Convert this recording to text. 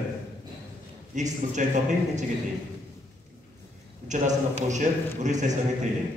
X burchak toping nechaga teng? Uchalasini qo'shib 180 ga tenglang.